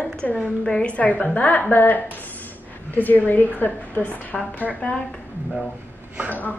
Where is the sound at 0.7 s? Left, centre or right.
Left.